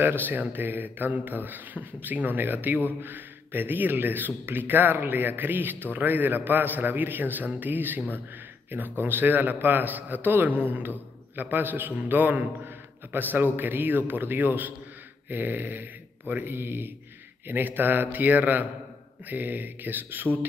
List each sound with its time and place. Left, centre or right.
0.0 s a man's voice: right